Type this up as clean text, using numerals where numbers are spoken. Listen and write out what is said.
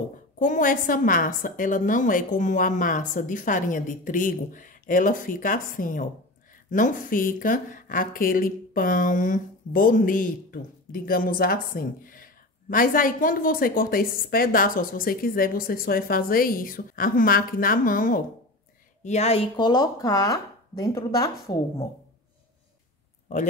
Como essa massa, ela não é como a massa de farinha de trigo, ela fica assim, ó. Não fica aquele pão bonito, digamos assim. Mas aí, quando você corta esses pedaços, ó, se você quiser, você só é fazer isso, arrumar aqui na mão, ó. E aí, colocar dentro da forma, ó. Olha.